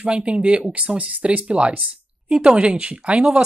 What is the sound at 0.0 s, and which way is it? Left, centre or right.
Speech, right.